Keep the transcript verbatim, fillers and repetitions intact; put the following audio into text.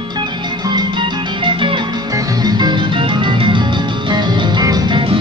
(no speech)